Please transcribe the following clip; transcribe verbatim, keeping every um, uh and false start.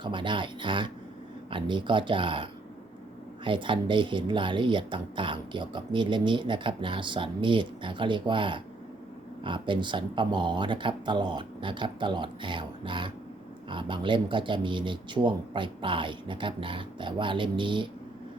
เข้ามาได้นะ อันนี้ก็จะ ให้ท่านได้เห็นรายละเอียดต่างๆ เกี่ยวกับมีดเล่มนี้นะครับนะสันมีดนะก็เรียกว่า เป็นสันปะหมอนะครับตลอดนะครับตลอดแนวนะ บางเล่มก็จะมีในช่วงปลายๆนะครับนะแต่ว่าเล่มนี้